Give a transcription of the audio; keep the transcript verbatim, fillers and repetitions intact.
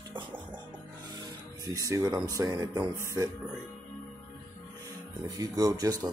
Oh, if you see what I'm saying, it don't fit right. And if you go just a